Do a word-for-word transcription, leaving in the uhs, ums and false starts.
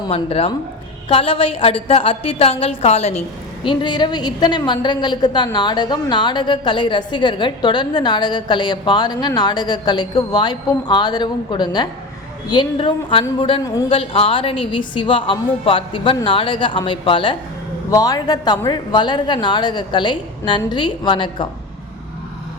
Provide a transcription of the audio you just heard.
மன்றம், கலவை அடுத்த அத்தித்தாங்கல் காலனி. இன்று இரவு இத்தனை மன்றங்களுக்கு தான் நாடகம். நாடக கலை ரசிகர்கள் தொடர்ந்து நாடக கலையை பாருங்க. நாடக கலைக்கு வாய்ப்பும் ஆதரவும் கொடுங்க. என்றும் அன்புடன் உங்கள் Arani we Siva Ammu Parthiban, நாடக அமைப்பாளர். வாழ்க தமிழ், வளர்க நாடகக்கலை. நன்றி, வணக்கம்.